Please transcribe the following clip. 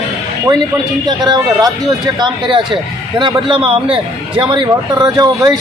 કોઈની પણ ચિંતા કર્યા વગર રાત દિવસ જે કામ કર્યા છે તેના બદલામાં અમને જે અમારી વળતર રજાઓ ગઈ.